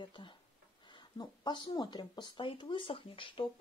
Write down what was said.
Ну, посмотрим, постоит, высохнет, что